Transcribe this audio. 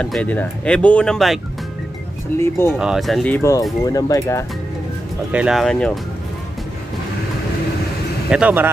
Pwede na. Eh, buo ng bike. 1,000. Oh, 1,000. Buo ng bike ha. Pag kailangan nyo. Ito, marami.